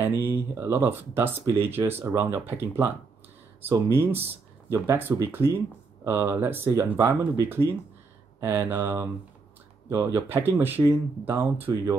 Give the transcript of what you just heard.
A lot of dust spillages around your packing plant. So means your bags will be clean. Let's say your environment will be clean, and your packing machine down to